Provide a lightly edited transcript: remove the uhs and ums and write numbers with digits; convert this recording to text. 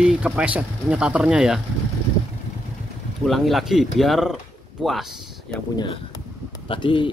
Kepreset nyetaternya ya. Ulangi lagi biar puas yang punya. Tadi.